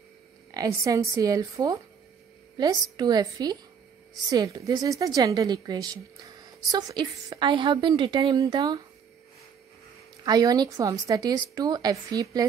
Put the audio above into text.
SnCl4 plus 2FeCl2. This is the general equation. So if I have been written in the ionic forms, that is 2Fe plus